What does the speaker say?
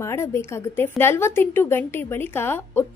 ಮಾಡಬೇಕಾಗುತ್ತೆ. 48 ಗಂಟೆ ಬಳಿಕ.